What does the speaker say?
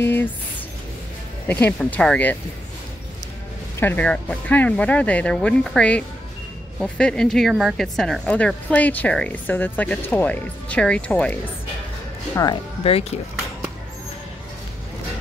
They came from Target. I'm trying to figure out what kind, what are they? They're wooden crate, will fit into your market center. Oh, they're play cherries. So that's like a toy, cherry toys. All right, very cute.